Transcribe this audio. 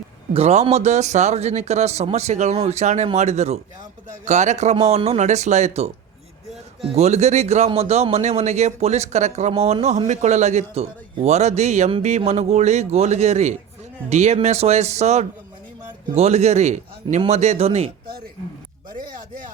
ಗ್ರಾಮದ ಸಾರ್ವಜನಿಕರ ಸಮಸ್ಯೆಗಳನ್ನು ವಿಚಾರಣೆ ಮಾಡಿದರು. ಕಾರ್ಯಕ್ರಮವನ್ನು ನಡೆಸಲಾಯಿತು. ಗೋಲಗೇರಿ ಗ್ರಾಮದ ಮನೆ ಮನೆಗೆ ಪೊಲೀಸ್ ಕಾರ್ಯಕ್ರಮವನ್ನು ಹಮ್ಮಿಕೊಳ್ಳಲಾಗಿತ್ತು. ವರದಿ MB Managuli, Golageri, DMSYS Golageri, ನಿಮ್ಮದೇ ಧ್ವನಿ. ಬರೇ ಅದೇ.